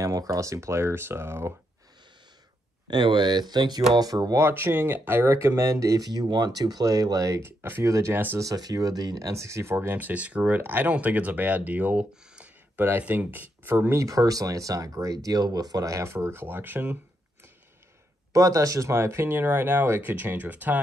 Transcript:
Animal Crossing player, so. Anyway, thank you all for watching. I recommend if you want to play like a few of the Genesis, a few of the N64 games, say screw it. I don't think it's a bad deal, but I think for me personally, it's not a great deal with what I have for a collection. But that's just my opinion right now. It could change with time.